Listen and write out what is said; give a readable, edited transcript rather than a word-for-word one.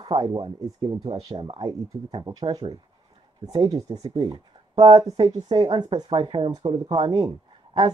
One is given to Hashem, i.e. to the temple treasury. The sages disagree, but the sages say unspecified cherems go to the Kohanim. As